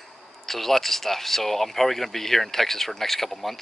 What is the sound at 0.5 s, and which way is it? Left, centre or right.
Speech, centre.